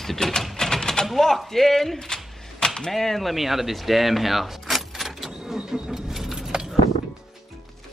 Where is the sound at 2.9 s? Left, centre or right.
Centre.